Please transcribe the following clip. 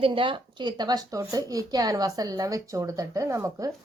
ഇതിന്റെ ചീത്ത വശത്തോട്ട് ഈ ക്യാൻവാസ് എല്ലാം വെച്ച് കൊടുത്തിട്ട് നമുക്ക്